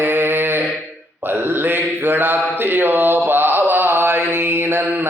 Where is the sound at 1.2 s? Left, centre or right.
Right.